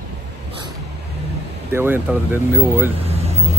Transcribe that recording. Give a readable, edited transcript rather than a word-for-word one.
Deu uma entrada dentro do meu olho.